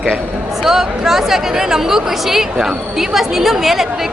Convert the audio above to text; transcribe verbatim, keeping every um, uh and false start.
Okay. So cross ಆಗಿದ್ರೆ ನಮಗೂ ಖುಷಿ. Yeah. D boss ನಿನ್ನೂ ಮೇಲೆ.